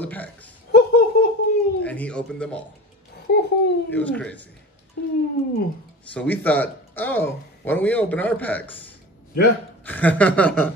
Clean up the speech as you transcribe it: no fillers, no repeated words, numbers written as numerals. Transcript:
The packs. And he opened them all. It was crazy. So we thought, oh, why don't we open our packs? Yeah.